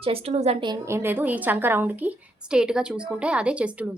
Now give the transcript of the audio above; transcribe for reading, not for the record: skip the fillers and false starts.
Chest loose అంటే ఏం లేదు, ఈ చంక రౌండ్కి స్ట్రేట్గా చూసుకుంటే అదే చెస్ట్ లూజ్.